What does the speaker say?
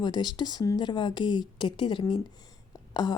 ಎಷ್ಟು ಸುಂದರವಾಗಿ ಕೆತ್ತಿದ್ದಾರೆ. ಮೀನ್.